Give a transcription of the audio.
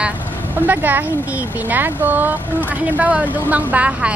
Kumbaga, hindi binago. Kung halimbawa, lumang bahay,